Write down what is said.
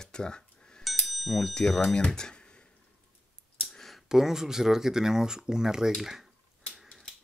Esta multiherramienta. Podemos observar que tenemos una regla.